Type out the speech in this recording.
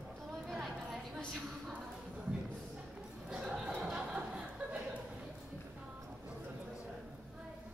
トロイベライからやりましょう。